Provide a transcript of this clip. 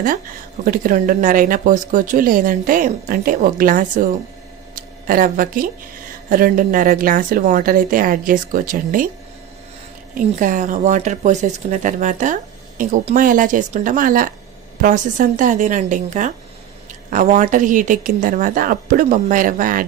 కదా, ఒకటికి 2.5 అయినా పోసుకోవచ్చు, లేదంటే అంటే ఒక గ్లాసు రవ్వకి 2.5 గ్లాసులు వాటర్ అయితే యాడ్ చేసుకోవచ్చండి. ఇంకా వాటర్ పోసేసుకున్న తర్వాత ఇంకా ఉప్మా ఎలా చేసుకుంటామో అలా ప్రాసెస్ అంతా అదేనండి. ఇంకా ఆ వాటర్ హీట్ ఎక్కిన తర్వాత అప్పుడు బొంబాయి రవ్వ యాడ్.